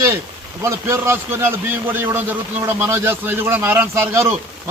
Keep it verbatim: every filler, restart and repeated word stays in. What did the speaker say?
వాళ్ళ పేరు రాసుకొని వాళ్ళ బియ్యం కూడా ఇవ్వడం జరుగుతుంది కూడా మనం చేస్తున్నాం. ఇది కూడా నారాయణ సార్ గారు.